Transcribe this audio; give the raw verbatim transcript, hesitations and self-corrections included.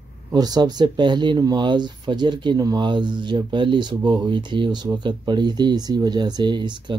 और सबसे पहली नमाज फजर की नमाज जब पहली सुबह हुई थी उस वक़्त पढ़ी थी, इसी वजह से इसका।